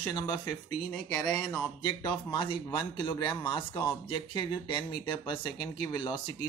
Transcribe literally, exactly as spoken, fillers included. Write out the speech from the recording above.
Question number fifteen है, कह रहे हैं an object of mass, एक one kilogram mass का ऑब्जेक्ट है जो टेन मीटर पर सेकेंड की वेलोसिटी।